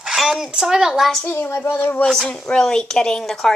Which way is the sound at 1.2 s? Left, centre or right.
Left.